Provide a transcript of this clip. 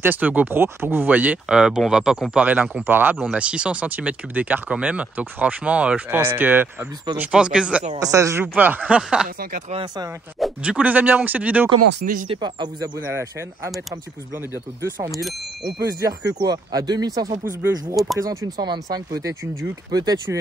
Test GoPro pour que vous voyez. Bon, on va pas comparer l'incomparable, on a 600 cm3 d'écart quand même. Donc franchement, je pense que ça se joue pas. 585. Du coup les amis, avant que cette vidéo commence, n'hésitez pas à vous abonner à la chaîne, à mettre un petit pouce bleu, on est bientôt 200 000. On peut se dire que quoi, à 2500 pouces bleus, je vous représente une 125, peut-être une Duke, peut-être une